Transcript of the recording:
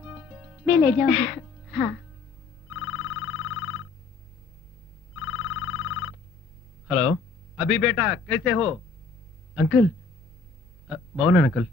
मैं ले जाऊंगी। हाँ। హలో. अभी बेटा कैसे हो? అంకుల్, బాగున్నాను అంకుల్.